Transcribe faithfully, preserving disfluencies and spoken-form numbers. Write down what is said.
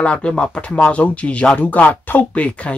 လအတွင်းမှာ ပထမဆုံးကြိမ် ရာထူးကထုတ်ပယ်ခံ